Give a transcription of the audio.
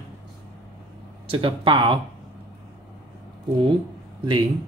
这个8哦，5、0。